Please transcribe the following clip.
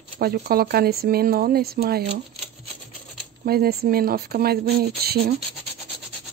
Pode colocar nesse menor, nesse maior. Mas nesse menor fica mais bonitinho.